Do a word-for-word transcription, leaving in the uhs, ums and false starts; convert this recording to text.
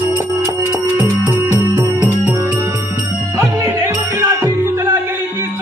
अग्नी देवतेला जी सूचना केली ती.